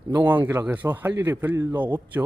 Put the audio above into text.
농한기라고 해서 할 일이 별로 없죠.